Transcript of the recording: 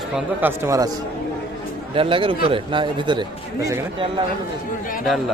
পর্যন্ত কাস্টমার আছে। 1.5 লাখের উপরে না এর ভিতরে? এখানে 1.5 লাখ। 1.5 লাখ।